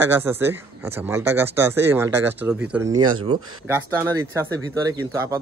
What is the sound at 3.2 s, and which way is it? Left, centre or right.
Speech, centre.